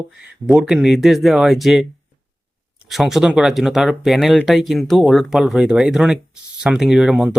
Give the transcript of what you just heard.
বোর্ডকে নির্দেশ দেওয়া হয় যে সংশোধন করার জন্য, তার প্যানেলটাই কিন্তু ওলট পালট হয়ে যেতে পারে। এই ধরনের সামথিং একটা মন্তব্য।